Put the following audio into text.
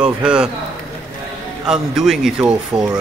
Of her undoing it all for